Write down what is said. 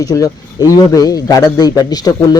চলে যাও। এইভাবে গার্ডার দিয়ে এই প্র্যাকটিসটা করলে।